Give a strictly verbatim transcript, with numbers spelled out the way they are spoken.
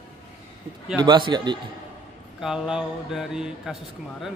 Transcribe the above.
Ya, Dibahas nggak di? Kalau dari kasus kemarin.